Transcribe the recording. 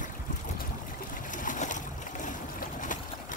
(no speech)